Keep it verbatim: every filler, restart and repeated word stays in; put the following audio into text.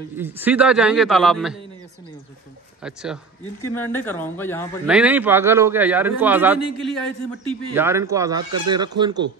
सीधा जाएंगे तालाब में। नहीं नहीं, ऐसे नहीं हो सकता। अच्छा, इनके मैं अंडे करवाऊंगा यहाँ पर। नहीं नहीं, पागल हो गया यार, इनको आजाद देने के लिए आए थे मट्टी पे। यार इनको आजाद कर दे, रखो इनको।